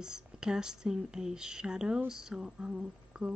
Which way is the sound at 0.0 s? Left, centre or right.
Centre.